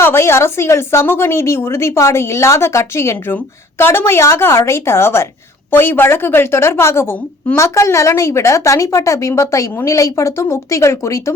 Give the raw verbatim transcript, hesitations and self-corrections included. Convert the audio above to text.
அரசியல் சமூக நீதி உறுதிப்பாடு இல்லாத கட்சி என்றும் கடுமையாக அழைத்த அவர், பொய் வழக்குகள் தொடர்பாகவும் மக்கள் நலனை விட தனிப்பட்ட பிம்பத்தை முன்னிலைப்படுத்தும் உக்திகள் குறித்தும்.